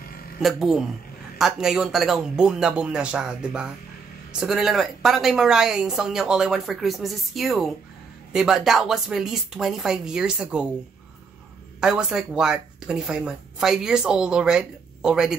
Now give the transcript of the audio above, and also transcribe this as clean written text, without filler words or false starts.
Nag-boom. At ngayon talagang boom na boom na siya, 'di ba? So, ganun lang naman. Parang kay Mariah, yung song niyang All I Want for Christmas Is You. 'Di ba? That was released 25 years ago. I was like, what? 25 months? 5 years old already? Already.